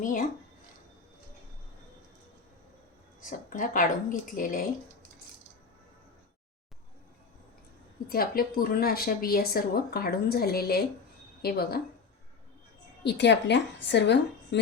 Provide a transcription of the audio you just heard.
मी या सगळ्या काढून घेतलेल्या आहे. इथे आपले पूर्ण अशा बिया सर्व काढून झालेले आहे. हे बघा, इथे आपल्या सर्व.